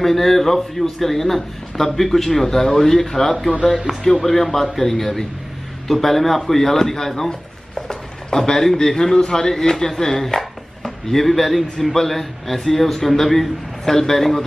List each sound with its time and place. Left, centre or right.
0.0 s speech: centre
7.2 s a sound: left
8.7 s speech: centre